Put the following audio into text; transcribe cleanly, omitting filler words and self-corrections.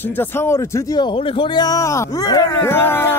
진짜 상어를 드디어 Holy Korea!